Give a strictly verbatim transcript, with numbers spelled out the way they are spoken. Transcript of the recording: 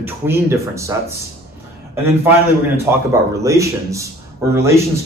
Between different sets. And then finally, we're gonna talk about relations, where relations